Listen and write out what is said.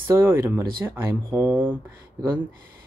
있어요 이런 말이지. I'm home. 이건.